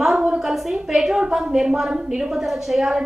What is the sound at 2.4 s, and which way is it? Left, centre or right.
Speech, centre.